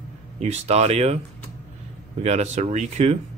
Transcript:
Eustadio. We got us a Riku.